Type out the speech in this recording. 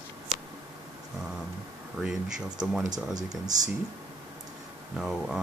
Range of the monitor, as you can see. Now,